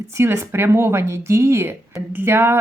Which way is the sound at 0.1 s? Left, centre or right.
Right.